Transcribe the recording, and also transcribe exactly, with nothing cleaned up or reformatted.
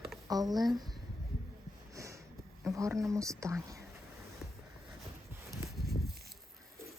Але в гарному стані.